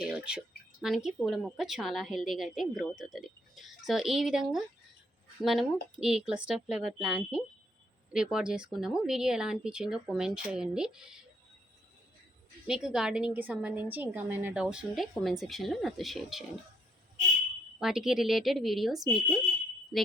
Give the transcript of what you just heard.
చేయవచ్చు. మనకి పూల మొక్క చాలా హెల్తీగా అయితే గ్రోత్ అవుతుంది. సో ఈ విధంగా మనము ఈ క్లస్టర్ ఫ్లవర్ ప్లాంట్ని రిపోర్ట్ చేసుకున్నాము. వీడియో ఎలా అనిపించిందో కామెంట్ చేయండి. మీకు గార్డెనింగ్కి సంబంధించి ఇంకా ఏమైనా డౌట్స్ ఉంటే కామెంట్ సెక్షన్లో నాతో షేర్ చేయండి. వాటికి రిలేటెడ్ వీడియోస్ మీకు.